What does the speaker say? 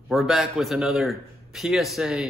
We're back with another PSA.